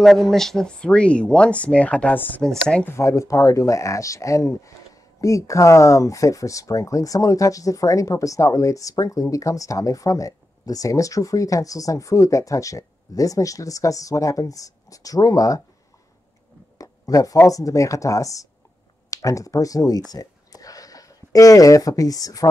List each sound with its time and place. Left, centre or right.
0.0 s speech: centre; by 2.4 s left
2.4 s speech: centre
2.8 s speech: left
16.7 s a sound: left
17.5 s speech: left
20.1 s a sound: left